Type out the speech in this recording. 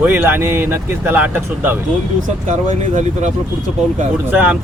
होईल आणि नक्कीच त्याला अटक सुद्धा होईल. 2 दिवसात कारवाई नाही झाली तर आपलं पुढचं पाऊल काय असणार? पुढचं.